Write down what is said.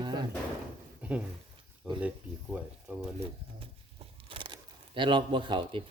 ตัวเลขปีกล้วย ตัวเลข แต่ล็อกบ่เข้าติ